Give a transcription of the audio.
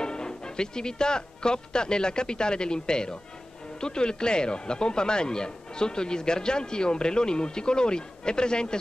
Festività copta nella capitale dell'impero. Tutto il clero, la pompa magna, sotto gli sgargianti ombrelloni multicolori, è presente.